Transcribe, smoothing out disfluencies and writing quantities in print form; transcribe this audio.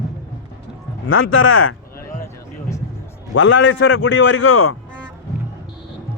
ನಂತರ ಗೊಲ್ಲಾಳೇಶ್ವರ ಗುಡಿವರೆಗೂ.